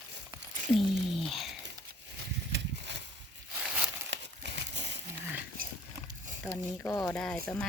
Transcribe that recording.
นี่ ค่ะ ตอนนี้ก็ได้ประมาณ